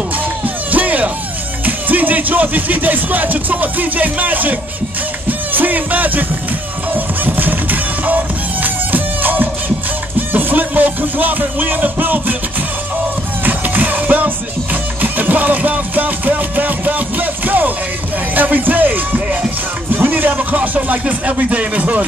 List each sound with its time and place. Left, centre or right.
0.7 s music: right
1.7 s speech: right
6.9 s music: right
13.4 s music: right
19.9 s speech: right